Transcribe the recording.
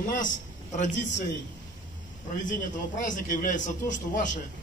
У нас традицией проведения этого праздника является то, что ваши